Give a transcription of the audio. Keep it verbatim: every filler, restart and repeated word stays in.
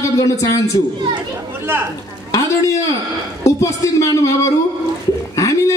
गर्न चाहन्छु। आदरणीय उपस्थित महानुभावहरू, हामीले।